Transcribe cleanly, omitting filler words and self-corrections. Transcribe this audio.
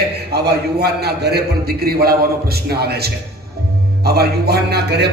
આવા યુવાનના ઘરે પણ દીકરી વળાવવાનો પ્રશ્ન આવે છે. આવા યુવાનના ઘરે.